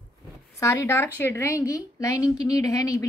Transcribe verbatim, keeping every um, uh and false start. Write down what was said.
सारी dark shade रहेंगी, lining की नीड है नहीं।